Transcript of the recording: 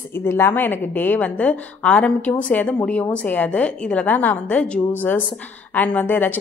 இது இல்லாமல் எனக்கு டே வந்து ஆரம்பிக்கவும் செய்யாது, முடியவும் செய்யாது. இதில் தான் நான் வந்து ஜூஸஸ் அண்ட் வந்து ஏதாச்சும்.